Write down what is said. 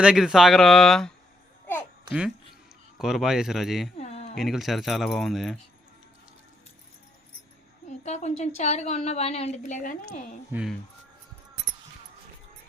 దగ్గర సాగరు. కూర బాగా చేశారు రాజీ. ఎన్నికలు చారు చాలా బాగుంది. ఇంకా కొంచెం చారుగా ఉన్నా బాగానే ఉండిద్దిలే కానీ.